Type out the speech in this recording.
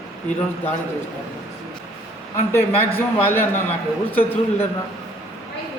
ఈరోజు దాడి చేసినారు. అంటే మ్యాక్సిమం వాళ్ళే అన్న, నాకు ఎవరు శత్రువులు లేరు.